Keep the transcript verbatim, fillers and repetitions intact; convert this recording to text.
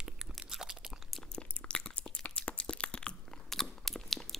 (no speech)